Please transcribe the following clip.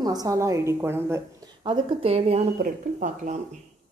மசாலா இடி குழம்பு. அதுக்கு தேவையான பொருட்கள் பார்க்கலாம்.